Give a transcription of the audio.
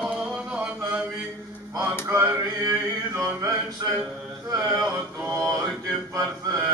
Αμήν. Μακαρίζομεν σε, Θεοτόκε Παρθένε.